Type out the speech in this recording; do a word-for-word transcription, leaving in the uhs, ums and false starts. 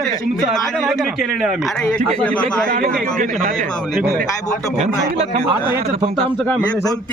तुमचं अभिनंदन बी केलेलं आहे आम्ही. ठीक आहे, अरे एक मिनिट बाबा, एक- एक- एक- एक- एक- माऊली, काय बोलतो पूर्ण ऐकून घे. आता याच्यात फक्त आमचं काय म्हणणं आहे साहेब?